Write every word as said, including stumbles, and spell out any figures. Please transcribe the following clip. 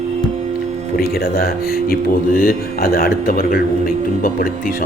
புரிகிறதா? இப்போது அது அடுத்தவர்கள் உன்னை துன்பப்படுத்தி.